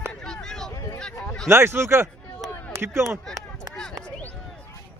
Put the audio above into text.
Nice, Luca. Keep going.